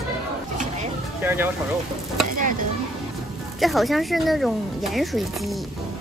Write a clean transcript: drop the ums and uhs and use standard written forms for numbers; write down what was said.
这啥呀？电视椒炒肉。来点得了。这好像是那种盐水鸡。